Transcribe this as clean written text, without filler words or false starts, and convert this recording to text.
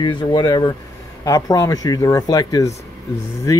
or whatever. I promise you the Reflectiz Z